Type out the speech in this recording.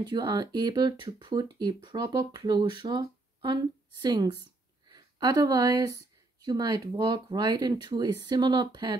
You are able to put a proper closure on things. Otherwise, you might walk right into a similar pattern.